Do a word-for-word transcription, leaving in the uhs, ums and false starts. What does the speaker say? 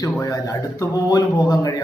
പോയാൽ അടുത്തുപോലും പോകാൻ കഴിയാ.